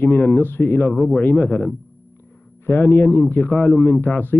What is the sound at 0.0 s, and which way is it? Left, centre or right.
A man's voice, left.